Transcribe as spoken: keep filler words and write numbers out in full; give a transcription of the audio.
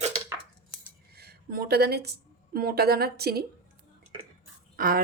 মোটা দানের মোটা দানার চিনি। আর।